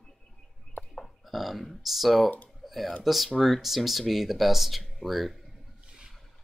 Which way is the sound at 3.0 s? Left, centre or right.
Centre.